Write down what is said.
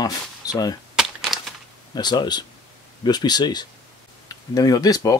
So that's those USB-Cs. And then we got this box.